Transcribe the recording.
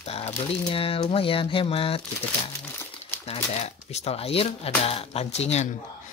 Kita belinya lumayan hemat gitu kan. Nah, ada pistol air, ada pancingan.